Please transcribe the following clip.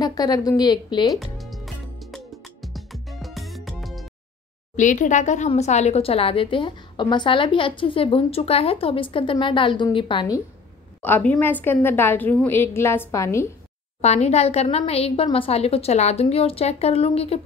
ढककर रख दूंगी एक प्लेट। प्लेट हटाकर हम मसाले को चला देते हैं और मसाला भी अच्छे से भुन चुका है। तो अब इसके अंदर मैं डाल दूंगी पानी। अभी मैं इसके अंदर डाल रही हूँ 1 गिलास पानी। पानी डालकर ना मैं एक बार मसाले को चला दूंगी और चेक कर लूँगी कि